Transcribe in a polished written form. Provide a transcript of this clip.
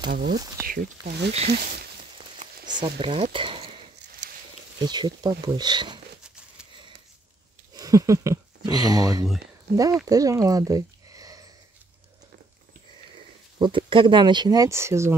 А вот чуть повыше собрат и чуть побольше. Тоже молодой. Да, тоже молодой. Вот когда начинается сезон,